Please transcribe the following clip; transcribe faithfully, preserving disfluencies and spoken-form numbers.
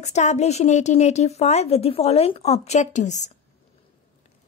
Established in eighteen eighty-five with the following objectives.